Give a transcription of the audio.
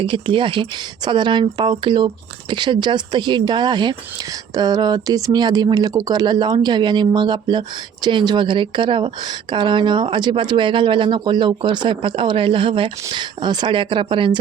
घेतली आहे. साधारण पाव किलोपेक्षा जास्त ही डाळ आहे. तर तीच मी आधी म्हटलं कुकरला लावून घ्यावी आणि मग आपलं चेंज वगैरे करावं, कारण अजिबात वेळ घालवायला नको, लवकर स्वयंपाक आवरायला हवा आहे. 11:30पर्यंत.